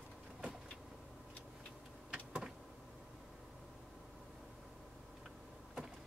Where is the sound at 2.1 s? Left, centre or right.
Centre.